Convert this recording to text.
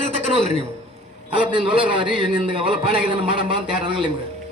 ತಕ್ಕ ಹೋಗ್ರಿ ನೀವು. ಅಲ್ಲ, ನಿಂದ ಹೊಲ ರೀ, ನಿಂದ ಹೊಲ ಪಾಣಿ ಆಗಿದ್ದಾನೆ ಮಾಡಂಬ ಅಂತ ಯಾರು ಅನ್ನಲ್ಲ ನಿಮ್ಗೆ.